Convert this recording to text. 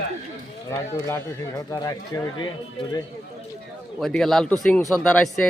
লালটু সিং সর্দার আসছে ওই যে দূরে। ওইদিকে লালটু সিং সর্দার আসছে।